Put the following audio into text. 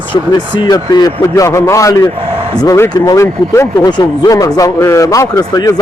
Щоб не сіяти по діагоналі з великим малим кутом, того що в зонах навхрест стає.